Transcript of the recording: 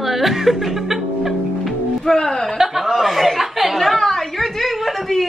Bruh. Go. Nah, you're doing one of these.